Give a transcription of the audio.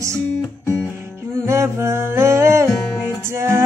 You never let me down.